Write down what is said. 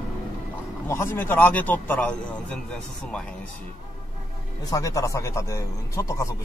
もう初めから上げとったら全然進まへんし、下げたら下げたで、ちょっと加速。